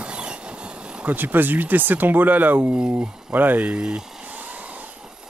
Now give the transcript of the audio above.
Quand tu passes du 8 essai Tombola là où voilà et.